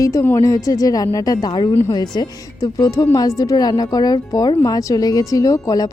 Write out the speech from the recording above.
এই তো মনে হচ্ছে যে রান্নাটা দারুণ হয়েছে। তো প্রথম মাছ দুটো রান্না করার পর মা চলে গেছিলো কলা।